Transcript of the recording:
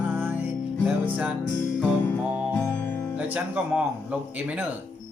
แล้วฉันก็มอง แล้วฉันก็มองลง A minor.